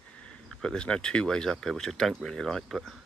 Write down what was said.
But there's no two ways up here, which I don't really like, but